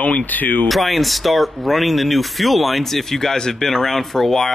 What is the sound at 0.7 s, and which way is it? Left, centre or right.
Speech, centre.